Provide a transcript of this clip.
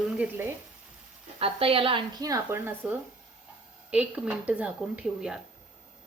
घेतलंय. आता याला आणखीन आपण असं 1 मिनिट झाकून ठेवूयात.